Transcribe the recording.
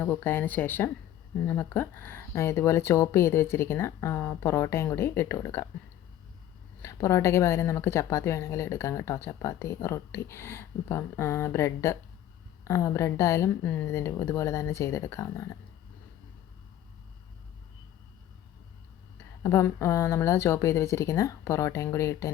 കുക്കായതിന് ശേഷം നമുക്ക് ഇതുപോലെ ചോപ്പ് ചെയ്ത് വെച്ചിരിക്കുന്ന പൊറോട്ടയും കൂടി ഇട്ട് കൊടുക്കാം. പൊറോട്ടയ്ക്ക് പകരം നമുക്ക് ചപ്പാത്തി വേണമെങ്കിൽ എടുക്കാം കേട്ടോ. ചപ്പാത്തി, റൊട്ടി, ഇപ്പം ബ്രെഡായാലും ഇതിന്റെ ഇതുപോലെ തന്നെ ചെയ്തെടുക്കാവുന്നതാണ്. അപ്പം നമ്മൾ ചോപ്പ് ചെയ്ത് വെച്ചിരിക്കുന്ന പൊറോട്ടയും കൂടി ഇട്ടതിന്.